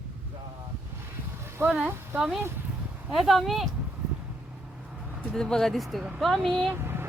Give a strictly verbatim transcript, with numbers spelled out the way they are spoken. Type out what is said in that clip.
कोण आहे? टॉमी, ए टॉमी, तिथे बघा, दिसतोय का टॉमी?